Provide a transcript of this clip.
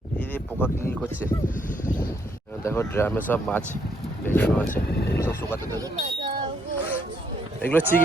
এই যে পোকা কিল করছে। দেখো ড্রামে সব মাছ ভেজানো আছে, এগুলো সব শুকাতে দেবে। এগুলো।